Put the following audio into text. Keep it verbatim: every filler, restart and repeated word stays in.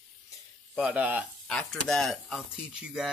But uh, after that, I'll teach you guys.